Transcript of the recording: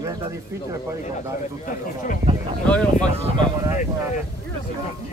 Diventa difficile poi ricordare tutte le cose. No, io non faccio male.